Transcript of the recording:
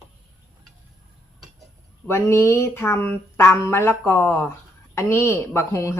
วันนี้ทำตำมะละกอ อันนี้บักฮุง